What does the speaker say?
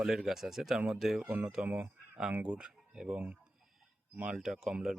ফলের গাছ আছে, তার মধ্যে অন্যতম আঙ্গুর এবং মালটা, কমলার।